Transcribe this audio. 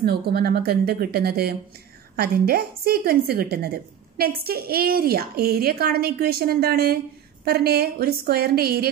നോക്കുമ്പോൾ നമുക്ക് എന്ത് കിട്ടുന്നത്? അതിന്റെ സീക്വൻസ് കിട്ടുന്നത്. Next area. Area കാണുന്ന ഇക്വേഷൻ എന്താണ് പറഞ്ഞേ? ഒരു സ്ക്വയറിന്റെ ഏരിയ.